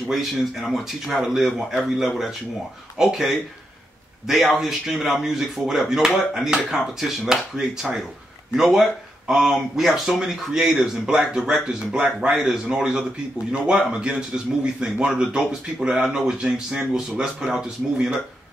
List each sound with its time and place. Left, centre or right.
0.1 s a man's voice: centre